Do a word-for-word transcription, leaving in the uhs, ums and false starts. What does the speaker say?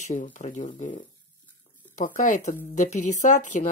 Еще его продергаю. Пока это до пересадки.